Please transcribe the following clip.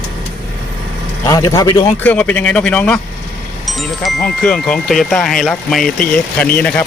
เดี๋ยวพาไปดูห้องเครื่องว่าเป็นยังไงเนาะพี่น้องเนาะ นี่นะครับห้องเครื่องของ Toyota Hilux Mighty X คันนี้นะครับ